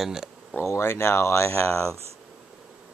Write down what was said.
Well, right now I have.